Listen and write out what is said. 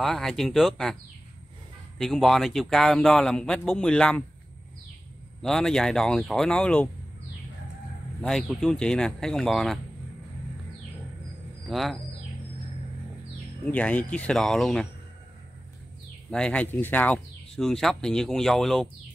Đó, hai chân trước nè. Thì con bò này chiều cao em đo là 1m45. Đó, nó dài đòn thì khỏi nói luôn. Đây cô chú anh chị nè, thấy con bò nè. Đó. Cũng dài như chiếc xe đò luôn nè. Đây hai chân sau, xương sóc thì như con voi luôn.